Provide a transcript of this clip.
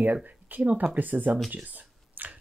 Quem não está precisando disso?